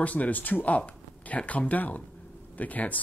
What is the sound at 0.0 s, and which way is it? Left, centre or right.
Speech, left.